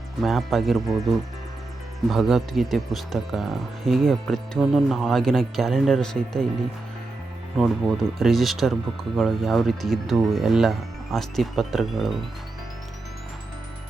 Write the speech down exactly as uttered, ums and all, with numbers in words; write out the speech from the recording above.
Map ಆಗಿರ್ಬೋದು, ಭಗವದ್ಗೀತೆ ಪುಸ್ತಕ, ಹೀಗೆ ಪ್ರತಿಯೊಂದನ್ನು ಆಗಿನ ಕ್ಯಾಲೆಂಡರ್ ಸಹಿತ ಇಲ್ಲಿ ನೋಡ್ಬೋದು. ರಿಜಿಸ್ಟರ್ ಬುಕ್ಗಳು ಯಾವ ರೀತಿ ಇದ್ದವು, ಎಲ್ಲ ಆಸ್ತಿ ಪತ್ರಗಳು.